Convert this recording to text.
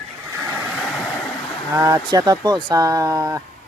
At shoutout po sa